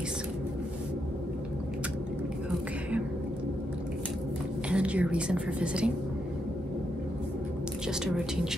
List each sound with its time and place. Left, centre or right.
4.6 s a woman's voice: centre